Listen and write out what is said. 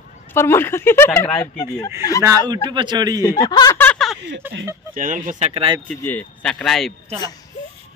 Promote करिए, subscribe कीजिए ना, यूट्यूब पर छोड़िए। चैनल को सब्सक्राइब कीजिए, सब्सक्राइब। चलो।